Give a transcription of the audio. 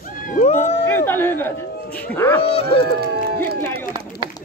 Och utan huvud! Gycklar gör.